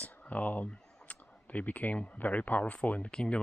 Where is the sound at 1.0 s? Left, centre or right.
Left.